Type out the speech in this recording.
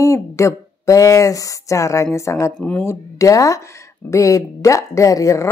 The best, caranya sangat mudah, beda dari